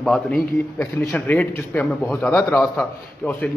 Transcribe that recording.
बात नहीं की। वैक्सीनेशन रेट जिस पे हमें बहुत ज़्यादा एतराज़ था कि ऑस्ट्रेलिया।